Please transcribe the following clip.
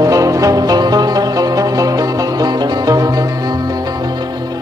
(no speech)